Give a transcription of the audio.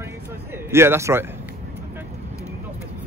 Yeah, that's right.